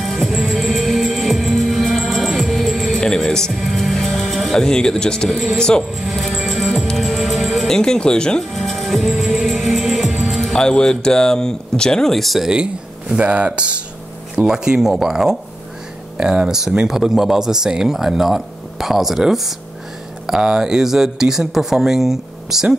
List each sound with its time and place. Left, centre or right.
0.0 s music: centre
3.0 s music: centre
3.5 s speech: centre
5.9 s music: centre
8.5 s music: centre
10.6 s speech: centre
13.1 s speech: right; by 22.8 s centre